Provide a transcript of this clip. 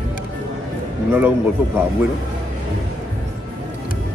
Lâu lâu ngồi phục hở vui lắm.